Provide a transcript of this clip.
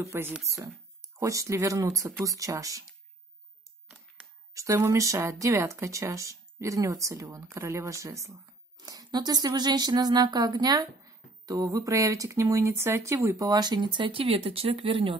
Позицию. Хочет ли вернуться туз чаш? Что ему мешает? Девятка чаш. Вернется ли он? Королева жезлов. Но вот если вы женщина знака огня, то вы проявите к нему инициативу, и по вашей инициативе этот человек вернется.